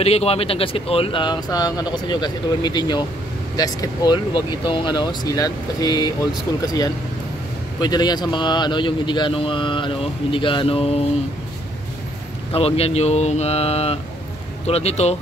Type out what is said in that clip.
Pwede kayo gumamit ng gasket oil. Sa ano ko sa inyo, gasket oil gamitin nyo. Gasket oil, wag itong ano, sealant kasi old school kasi yan. Pwede lang yan sa mga ano, yung hindi ganong ano, hindi ganong tawag niyan, yung tulad nito.